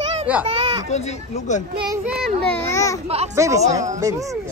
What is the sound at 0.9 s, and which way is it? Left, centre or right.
Speech, left.